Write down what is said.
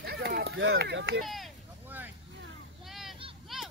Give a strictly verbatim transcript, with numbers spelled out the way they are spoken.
Yeah, that's it.